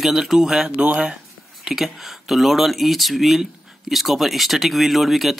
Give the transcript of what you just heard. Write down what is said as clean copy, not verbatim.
के अंदर 2 है, 2 है, ठीक है। तो load on each wheel, इसको अपन static wheel load भी कहते।